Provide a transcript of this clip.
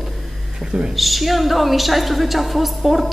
Foarte bine. Și în 2016 a fost.